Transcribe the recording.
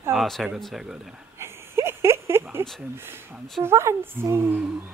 Ah, sehr gut, sehr gut, ja. Wahnsinn, Wahnsinn. Wahnsinn.